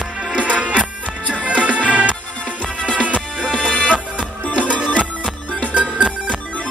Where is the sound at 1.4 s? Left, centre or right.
Left.